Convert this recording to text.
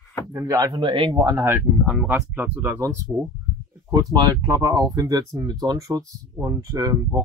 Wenn wir einfach nur irgendwo anhalten, am Rastplatz oder sonst wo, kurz mal Klappe auf, hinsetzen mit Sonnenschutz und braucht.